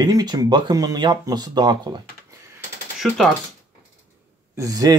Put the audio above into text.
Benim için bakımını yapması daha kolay. Şu tarz Z.